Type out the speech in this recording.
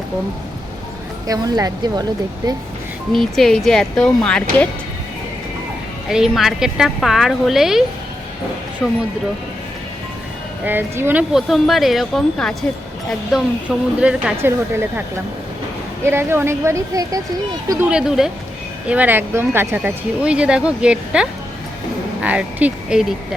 এরকম কেমন লাগছে বলো দেখতে? নিচে এই যে এত মার্কেট, আর এই মার্কেটটা পার হলেই সমুদ্র। জীবনে প্রথমবার এরকম কাছে, একদম সমুদ্রের কাছের হোটেলে থাকলাম। এর আগে অনেকবারই থেকেছি একটু দূরে দূরে, এবার একদম কাছাকাছি। ওই যে দেখো গেটটা, আর ঠিক এই দিকটা।